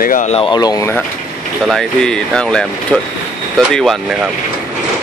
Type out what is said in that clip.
นี่ก็เราเอาลงนะฮะสไลด์ที่หน้าโรงแรม31นะครับ